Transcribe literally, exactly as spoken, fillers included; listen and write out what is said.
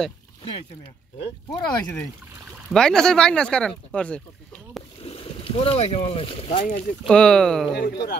বাইন মাছ, বাইন মাছ কারণ করছে। ও।